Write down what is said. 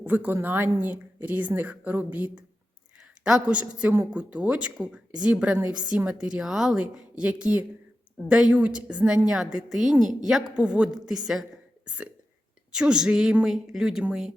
Виконанні різних робіт. Також в цьому куточку зібрані всі матеріали, які дають знання дитині, як поводитися з чужими людьми.